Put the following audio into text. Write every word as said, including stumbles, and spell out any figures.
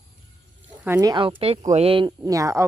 Họ ní ao bé của nhà ao.